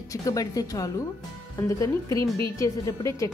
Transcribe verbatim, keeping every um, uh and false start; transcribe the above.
చిక్కబడితే చాలు. అందుకని cream beat చేసేటప్పుడే చెక్.